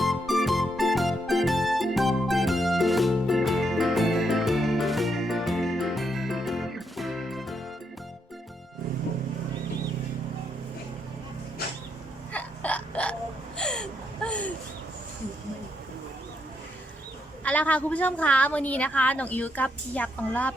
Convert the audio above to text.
เอาละค่ะคุณผู้ชมคะวันนี้นะคะน้องอิวกับพี่ยักษ์ต้องลา